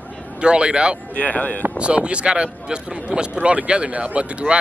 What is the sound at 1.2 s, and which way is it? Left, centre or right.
Speech, left.